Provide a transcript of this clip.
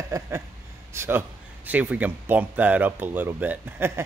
So see if we can bump that up a little bit.